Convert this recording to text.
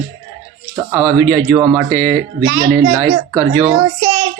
તો આવા વિડીયો જોવા માટે વિડીયોને લાઈક કરજો. શેર.